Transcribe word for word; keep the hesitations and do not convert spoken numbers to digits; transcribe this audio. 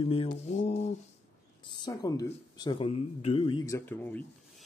Numéro cinquante-deux. cinquante-deux, oui, exactement, oui.